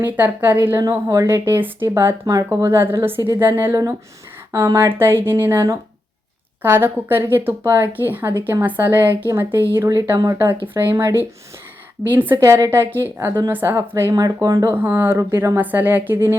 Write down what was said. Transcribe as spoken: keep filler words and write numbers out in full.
ತರಕಾರಿಲೂ ಒಳ್ಳೆ ಟೇಸ್ಟಿ ಬಾತ್ ಮಾಡ್ಕೋಬೋದು. ಅದರಲ್ಲೂ ಸಿರಿಧಾನ್ಯಲ್ಲೂ ಮಾಡ್ತಾಯಿದ್ದೀನಿ ನಾನು. ಕಾದ ಕುಕ್ಕರ್ಗೆ ತುಪ್ಪ ಹಾಕಿ, ಅದಕ್ಕೆ ಮಸಾಲೆ ಹಾಕಿ, ಮತ್ತು ಈರುಳ್ಳಿ ಟೊಮೊಟೊ ಹಾಕಿ ಫ್ರೈ ಮಾಡಿ, ಬೀನ್ಸ್ ಕ್ಯಾರೆಟ್ ಹಾಕಿ ಅದನ್ನು ಸಹ ಫ್ರೈ ಮಾಡಿಕೊಂಡು ರುಬ್ಬಿರೋ ಮಸಾಲೆ ಹಾಕಿದ್ದೀನಿ.